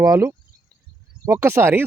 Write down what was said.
వాళ్ళు ఒక్కసారి.